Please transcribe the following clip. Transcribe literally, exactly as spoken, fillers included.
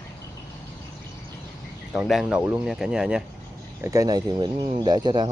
Còn đang nụ luôn nha cả nhà nha. Cây này thì Nguyễn để cho ra.